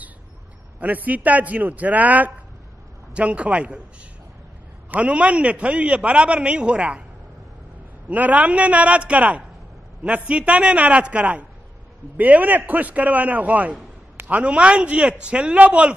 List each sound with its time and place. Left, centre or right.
0.7 s a man's voice: right
4.9 s a man's voice: centre
8.1 s a man's voice: right